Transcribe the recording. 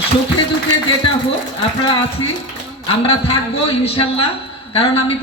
সুখে দুঃখে যেটা হোক আপনারা আছি, আমরা থাকবো ইনশাল্লাহ। কারণ আমি।